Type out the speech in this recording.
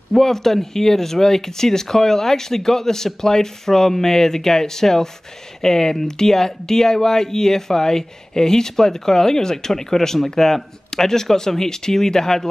What I've done here as well, you can see this coil. I actually got this supplied from the guy itself, DIYEFI. He supplied the coil. I think it was like 20 quid or something like that. I just got some HT lead I had